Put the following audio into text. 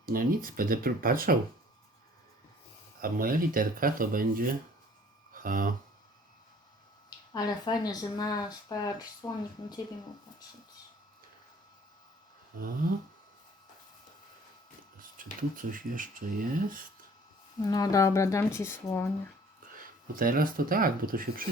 No nic, będę patrzał. A moja literka to będzie H. Ale fajnie, że masz, patrz, słonik na ciebie miał patrzeć. H. Teraz, czy tu coś jeszcze jest? No dobra, dam ci słonia. No teraz to tak, bo to się przyda.